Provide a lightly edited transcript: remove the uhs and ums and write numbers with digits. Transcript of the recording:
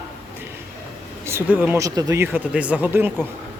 Сюди ви можете доїхати десь за годинку.